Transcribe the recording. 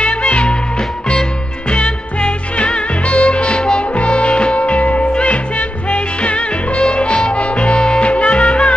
Temptation, sweet temptation, la la la.